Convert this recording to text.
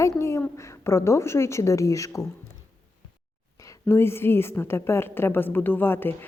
Продовжуючи доріжку. Ну і звісно, тепер треба збудувати.